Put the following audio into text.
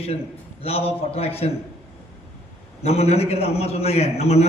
Law of attraction. நம்ம நினைக்கிறத அம்மா சொன்னாங்க, நம்ம.